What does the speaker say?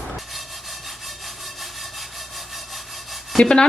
இப்போ நான்